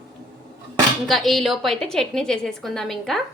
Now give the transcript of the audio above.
ఇంకా ఈ లోపు అయితే చట్నీ చేసేసుకుందాం. ఇంకా.